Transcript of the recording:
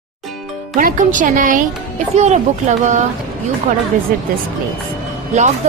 Vanakkam Chennai. If you're a book lover, you gotta visit this place. Lock the